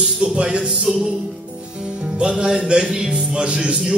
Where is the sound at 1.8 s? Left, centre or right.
Centre.